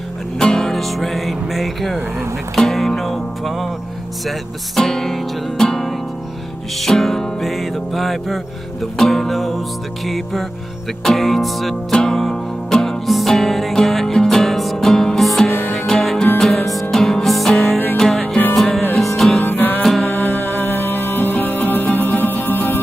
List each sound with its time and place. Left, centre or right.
0.4 s speech: centre
2.5 s music: centre
4.3 s speech: centre
6.8 s music: centre
15.5 s music: left
15.9 s music: centre
19.4 s music: left
19.8 s music: centre
20.1 s music: left